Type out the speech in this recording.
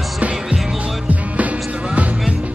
City of Englewood, Mr. Rothman.